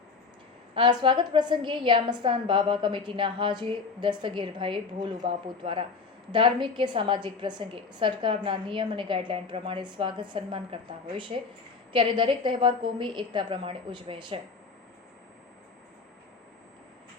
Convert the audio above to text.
આ સ્વાગત પ્રસંગે યામસ્તાન બાબા કમિટીના હાજી દસ્તગીરભાઈ ભોલુ બાપુ દ્વારા ધાર્મિક કે સામાજિક પ્રસંગે સરકારના નિયમ અને ગાઈડલાઈન પ્રમાણે સ્વાગત સન્માન કરતા હોય છે, ત્યારે દરેક તહેવાર કોમી એકતા પ્રમાણે ઉજવે છે.